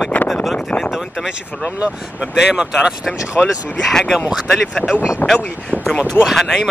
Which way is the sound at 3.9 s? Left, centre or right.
Centre.